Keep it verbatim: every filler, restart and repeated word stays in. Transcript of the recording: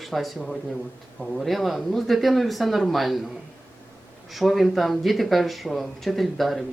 Прийшла сьогодні, от, поговорила. Ну, з дитиною все нормально. Що він там? Діти кажуть, що вчитель вдарив.